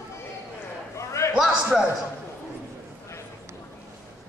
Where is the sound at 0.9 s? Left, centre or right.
Left.